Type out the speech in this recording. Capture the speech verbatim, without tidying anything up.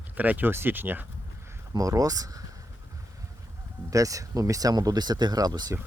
третього січня мороз десь, ну, місцями до десяти градусів.